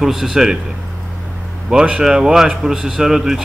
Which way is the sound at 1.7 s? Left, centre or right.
Centre.